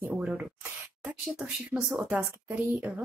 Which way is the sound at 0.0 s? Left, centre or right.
Right.